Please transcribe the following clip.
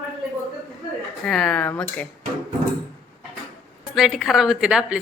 हा, मग काय, पर्सनॅलिटी खराब होती ना आपली.